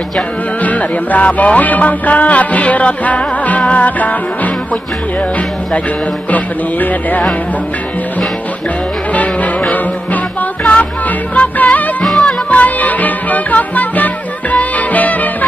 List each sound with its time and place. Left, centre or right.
0.6 s music: left
6.3 s music: left
9.1 s music: left
12.0 s music: centre
12.3 s music: left